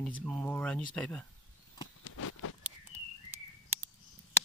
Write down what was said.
Needs more newspaper.